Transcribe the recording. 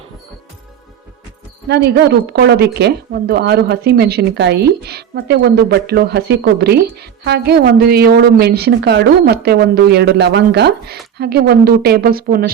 ನಾನೀಗ ರುಬ್ಕೊಳ್ಳೋದಕ್ಕೆ ಒಂದು 6 ಹಸಿ ಮೆಣಸಿನಕಾಯಿ ಮತ್ತು ಒಂದು ಬಟ್ಲು ಹಸಿ ಕೊಬ್ಬರಿ, ಹಾಗೆ ಒಂದು 7 ಮೆಣಸಿನಕಾಳು ಮತ್ತು ಒಂದು 2 ಲವಂಗ, ಹಾಗೆ 1 ಟೇಬಲ್ ಸ್ಪೂನಷ್ಟು.